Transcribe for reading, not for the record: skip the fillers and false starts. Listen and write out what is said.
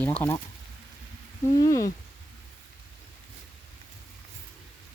เนาะค่ะเนาะ